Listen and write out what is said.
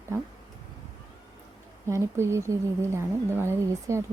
ഞാനിപ്പോൾ ഈ ഒരു രീതിയിലാണ്. ഇത് വളരെ ഈസി ആയിട്ടുള്ള.